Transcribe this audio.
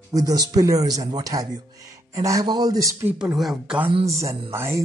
with those pillars and what have you. And I have all these people who have guns and knives.